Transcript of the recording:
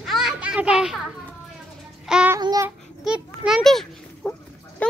Oke. Enggak, nanti.